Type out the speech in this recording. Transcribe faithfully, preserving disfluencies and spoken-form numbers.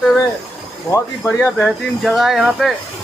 हुए बहुत ही बढ़िया बेहतरीन जगह है यहाँ पे।